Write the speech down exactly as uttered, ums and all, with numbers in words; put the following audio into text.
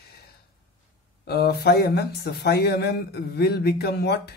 Uh, five millimeters. So five millimeters will become what?